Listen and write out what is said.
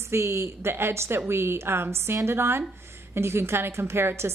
The edge that we sanded on, and you can kind of compare it to